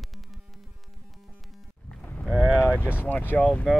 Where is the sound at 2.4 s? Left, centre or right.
Right.